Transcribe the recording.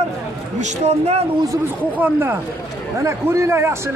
Rishtondan, o'zimiz Qo'qondan. Mana ko'ringlar yaxshi.